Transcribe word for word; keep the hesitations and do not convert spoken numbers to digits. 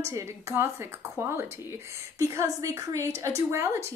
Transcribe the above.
Gothic quality because they create a duality.